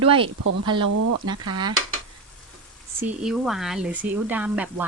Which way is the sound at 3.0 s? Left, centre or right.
Centre.